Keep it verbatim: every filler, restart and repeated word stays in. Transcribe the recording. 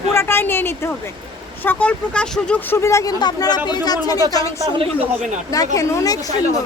পুরাটাই নিয়ে নিতে হবে। সকল প্রকার সুযোগ সুবিধা কিন্তু আপনারা পেয়ে যাচ্ছেন এই কালেকশনগুলো। দেখেন, অনেক সুন্দর।